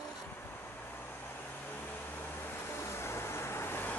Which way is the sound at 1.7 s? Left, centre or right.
Left.